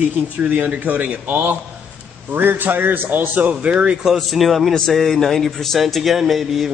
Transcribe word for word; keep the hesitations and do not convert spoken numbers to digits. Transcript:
Peeking through the undercoating at all. Rear tires also very close to new. I'm gonna say ninety percent again, maybe even.